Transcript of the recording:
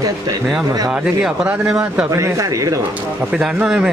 මෙයා රාජකීය අපරාධනේ මහත්තයා. අපි මේ ඒක හරි, ඒක තමයි. අපි දන්නවනේ මේ.